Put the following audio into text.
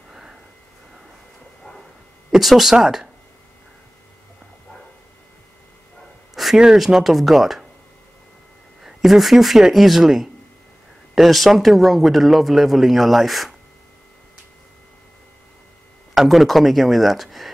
It's so sad. Fear is not of God. If you feel fear easily, there is something wrong with the love level in your life. I'm going to come again with that.